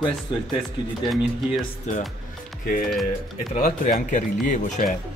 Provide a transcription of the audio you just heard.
Questo è il teschio di Damien Hirst, che e tra l'altro è anche a rilievo, cioè.